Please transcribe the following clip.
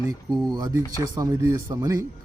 నీకు అది చేస్తాం ఇది చేస్తామని.